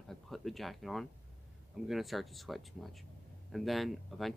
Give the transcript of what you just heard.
If I put the jacket on, I'm going to start to sweat too much. And then eventually